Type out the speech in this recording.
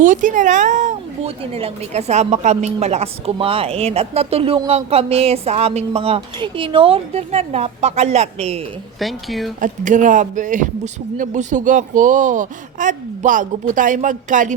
Buti na lang may kasama kaming malakas kumain at natulungan kami sa aming mga in-order na napakalaki. Thank you. At grabe, busog na busog ako. At bago po tayo magkalimutan,